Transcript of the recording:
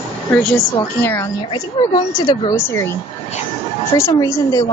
We're just walking around here. I think we're going to the grocery. For some reason, they want.